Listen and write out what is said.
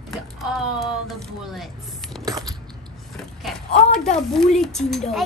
All the bullets. Okay. All the bullets in the